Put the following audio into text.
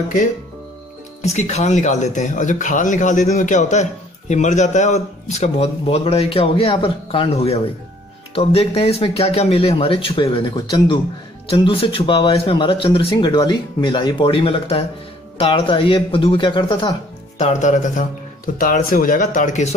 के इसकी खाल निकाल देते हैं, और जब खाल निकाल देते हैं तो क्या होता है, ये मर जाता है और इसका बहुत बहुत बड़ा ये क्या हो गया, यहाँ पर कांड हो गया भाई। तो अब देखते हैं इसमें क्या क्या मेले हमारे छुपे हुए हैं। देखो चंदू, चंदू से छुपा हुआ है इसमें हमारा चंद्र सिंह गढ़वाली मेला, ये पौड़ी में लगता है। ताड़ता, ये मधु को क्या करता था, ताड़ता रहता था, तो ताड़ से हो जाएगा ताड़केश्वर।